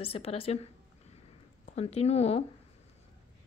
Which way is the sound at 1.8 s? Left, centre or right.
Left.